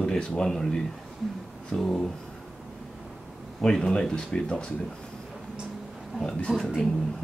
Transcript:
There's one already. So why you don't like to spay dogs, is it? This is a rainbow.